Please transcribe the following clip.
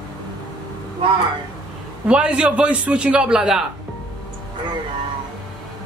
Why? Why is your voice switching up like that? I don't know.